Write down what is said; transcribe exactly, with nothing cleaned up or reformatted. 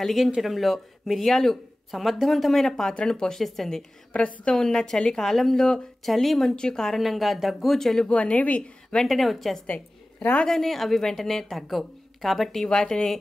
కలిగించడంలో మిరియాలు సమర్థవంతమైన పాత్రను పోషిస్తుంది. ప్రస్తుతం ఉన్న చలికాలంలో చలి మంచు కారణంగా దగ్గు, జలుబు అనేవి వెంటనే వచ్చేస్తాయి. రాగానే అవి వెంటనే తగ్గవు. కాబట్టి వాటిని